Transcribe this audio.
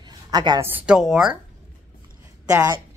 I got a star that